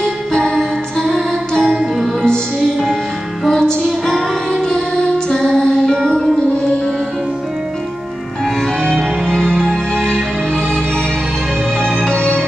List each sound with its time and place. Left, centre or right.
0.0 s music: centre
2.2 s music: left
8.8 s music: centre
11.8 s music: centre